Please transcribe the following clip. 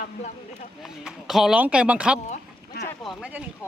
ขอร้องแกงบังคับ ไม่ใช่บอกนะเจนี่ขอ